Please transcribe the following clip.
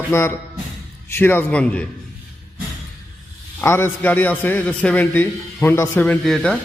আপনার সিরাজগঞ্জে। RS গাড়ি আছে, যে 70, হোন্ডা 70 এটা।